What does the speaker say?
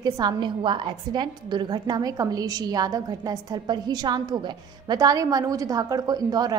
के सामने हुआ एक्सीडेंट। दुर्घटना में कमलेश यादव घटनास्थल पर ही शांत हो गए। बता दें, मनोज धाकड़ को इंदौर।